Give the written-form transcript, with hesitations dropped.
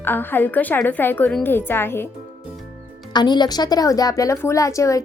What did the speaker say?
हलकं shadow fry करून घ्यायचं आहे. आणि लक्षात राहू द्या, आपल्याला फुल आचेवरती.